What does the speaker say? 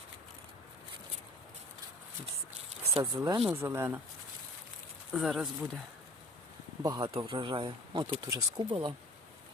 Все зелено-зелено. Зараз буде багато врожаю. Отут уже скубала.